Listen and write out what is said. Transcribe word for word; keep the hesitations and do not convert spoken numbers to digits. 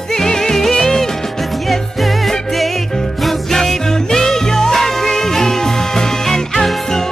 Thing. 'Cause yesterday you gave me your ring, and I'm so.